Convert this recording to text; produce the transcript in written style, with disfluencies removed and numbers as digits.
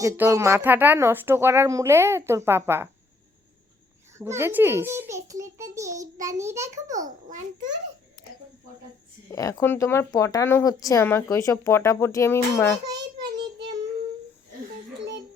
যে তোর মাথাটা নষ্ট করার মূলে তোর পাপা, বুঝেছিস? এই ব্রেসলেটটা দিয়ে এইট বানিয়ে দেখাবো। 1 2। এখন তোমার পটানো হচ্ছে আমাকে, ওইসব পটাপটি আমি মা। এইট বানিয়ে দিলাম ব্রেসলেট।